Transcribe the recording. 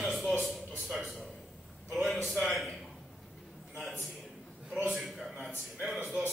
Nas dosta, to se tako zove. Brojno stanje nacije, prozivka nacije, nema nas dosta.